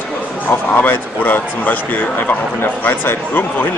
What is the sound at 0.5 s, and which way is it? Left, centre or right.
A man's voice, left.